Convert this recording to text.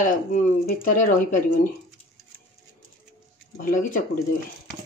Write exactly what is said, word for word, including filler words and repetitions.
ଭିତରେ ରହିପାରିବନି। ଭଲକି ଚକୁଡ଼ି ଦେବେ।